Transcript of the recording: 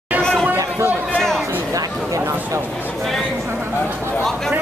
Yeah, film it, so you can actually get knocked out.